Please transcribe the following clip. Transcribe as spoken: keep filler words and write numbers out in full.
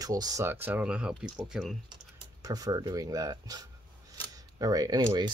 Tool sucks. I don't know how people can prefer doing that. Alright, anyways.